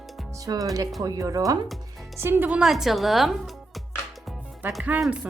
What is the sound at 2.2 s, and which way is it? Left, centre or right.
Speech, right.